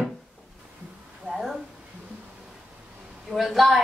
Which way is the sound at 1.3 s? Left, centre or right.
Centre.